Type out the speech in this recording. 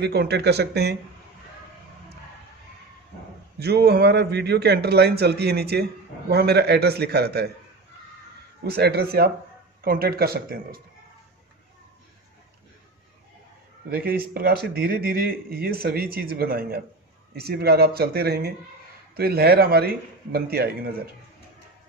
भी कांटेक्ट कर सकते हैं। जो हमारा वीडियो के अंडरलाइन चलती है नीचे, वहाँ मेरा एड्रेस लिखा रहता है, उस एड्रेस से आप कांटेक्ट कर सकते हैं दोस्तों। देखिए इस प्रकार से धीरे धीरे ये सभी चीज़ बनाएंगे आप, इसी प्रकार आप चलते रहेंगे तो ये लहर हमारी बनती आएगी नज़र।